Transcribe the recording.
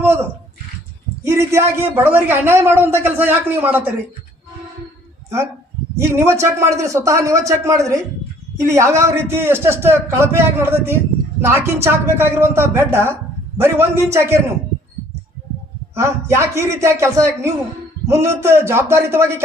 ಈ ರೀತಿಯಾಗಿ ಬಡವರಿಗೆ ಅನ್ಯಾಯ ಮಾಡುವಂಥ ಕೆಲಸ ಯಾಕೆ ನೀವು ಮಾಡತ್ತೀರಿ? ಹಾಂ, ಈಗ ನೀವೇ ಚೆಕ್ ಮಾಡಿದ್ರಿ, ಸ್ವತಃ ನೀವೇ ಚೆಕ್ ಮಾಡಿದ್ರಿ, ಇಲ್ಲಿ ಯಾವ್ಯಾವ ರೀತಿ ಎಷ್ಟೆಷ್ಟು ಕಳಪೆಯಾಗಿ ನಡೆದೈತಿ. 4 ಇಂಚ್ ಹಾಕಬೇಕಾಗಿರುವಂಥ ಬೆಡ್ಡ ಬರೀ 1 ಇಂಚ್ ಹಾಕಿರಿ ನೀವು. ಹಾಂ, ಯಾಕೆ ಈ ರೀತಿಯಾಗಿ ಕೆಲಸ ಯಾಕೆ ನೀವು ಮುಂದೆ ಜವಾಬ್ದಾರಿತವಾಗಿ?